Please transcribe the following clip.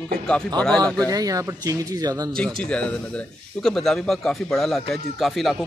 क्योंकि काफ़ी बड़ा इलाका है। यहाँ पर चिंगची ज़्यादा नजर है, क्योंकि बादामी बाग काफ़ी बड़ा इलाका है, काफ़ी इलाकों।